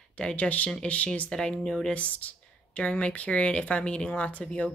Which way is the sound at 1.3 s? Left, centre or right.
Centre.